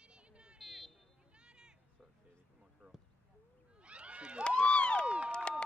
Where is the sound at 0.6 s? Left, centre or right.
Centre.